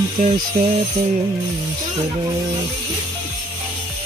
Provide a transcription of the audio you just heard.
Siapa yang salah?